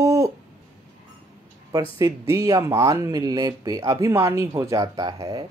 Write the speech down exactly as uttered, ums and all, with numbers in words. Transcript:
प्रसिद्धि या मान मिलने पे अभिमानी हो जाता है।